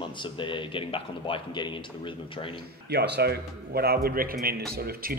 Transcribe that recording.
Months of their getting back on the bike and getting into the rhythm of training. Yeah, so what I would recommend is sort of 2